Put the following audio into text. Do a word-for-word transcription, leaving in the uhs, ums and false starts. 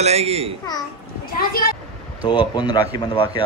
हाँ। तो अपन राखी बंधवा के।